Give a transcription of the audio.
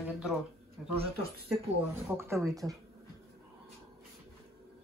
Ведро. Это уже то, что стекло. Сколько ты вытер?